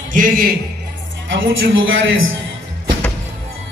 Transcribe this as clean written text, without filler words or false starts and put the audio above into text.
Llegue a muchos lugares.